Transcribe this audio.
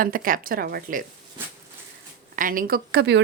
అంత క్యాప్చర్ అవ్వట్లేదు. అండ్ ఇంకొక.